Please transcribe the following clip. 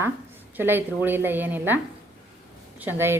ಚಲೋ ಐತ್ರಿ, ಹುಳಿ ಇಲ್ಲ ಏನಿಲ್ಲ, ಶೇಂಗಾ.